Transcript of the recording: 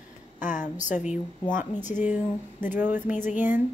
So if you want me to do the drill with me's again,